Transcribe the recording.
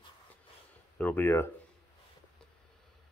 It'll be a